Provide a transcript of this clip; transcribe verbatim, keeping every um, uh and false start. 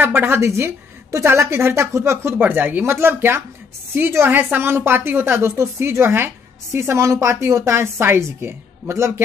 आप बढ़ा दीजिए तो चालक की धारिता खुद ब खुद बढ़ जाएगी। मतलब क्या, सी जो है समानुपाती होता है दोस्तों, सी जो है सी समानुपाती होता है साइज के, मतलब क्या।